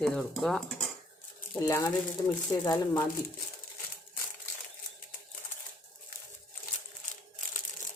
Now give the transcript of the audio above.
ചെയ്ത് കൊടുക്കുക. എല്ലാം കൂടി ഇട്ടിട്ട് മിക്സ് ചെയ്താലും മതി.